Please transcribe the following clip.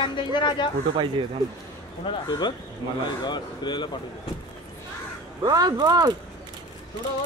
Photo पाहिजे थांब. सोबत मला श्रेयाला पाठवतो. बस बस.